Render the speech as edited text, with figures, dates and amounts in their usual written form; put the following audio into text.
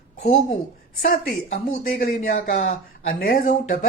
ခိုးမှုစသည့်အမှုသေးကလေးများကအနည်းဆုံးတပ